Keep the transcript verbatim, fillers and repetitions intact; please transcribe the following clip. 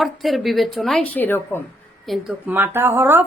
অর্থের বিবেচনায় সেরকম, কিন্তু মাটা হরফ।